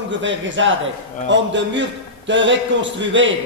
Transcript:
Ongeveer gezegd, hè, om de muur te reconstrueren.